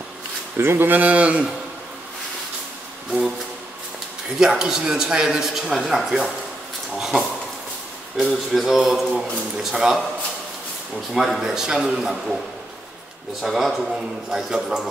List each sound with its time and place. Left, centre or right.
0.6 s speech: right
3.1 s music: centre
4.4 s a man's voice: centre
7.0 s a sound: centre
8.2 s speech: centre
11.1 s a man's voice: centre
13.4 s a man's voice: centre